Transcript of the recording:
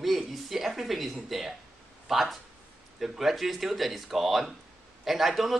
Me, you see everything is in there, but the graduate student is gone, and I don't know.